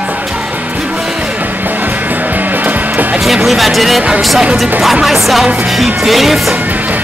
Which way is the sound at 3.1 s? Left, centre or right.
Centre.